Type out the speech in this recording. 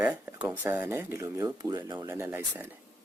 အကုန်စမ်းရတယ်ဒီလိုမျိုးပူတဲ့လုံးလက်နဲ့လိုက်စမ်းတယ်။